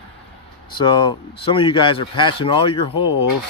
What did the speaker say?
So some of you guys are patching all your holes.